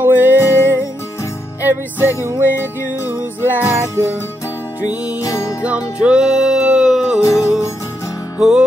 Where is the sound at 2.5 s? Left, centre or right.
Right.